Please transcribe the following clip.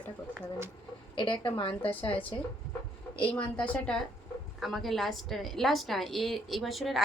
করতে হবে না। এটা একটা মানতাসা আছে। এই মানতাসাটা আমাকে লাস্ট না, এই বছরের।